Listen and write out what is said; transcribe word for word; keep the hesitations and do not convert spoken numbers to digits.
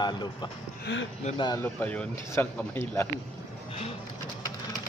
Nanalo pa. Nanalo pa yun. Isang kamay lang.